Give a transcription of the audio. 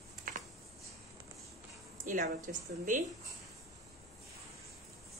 ఇలా వచ్చేస్తుంది.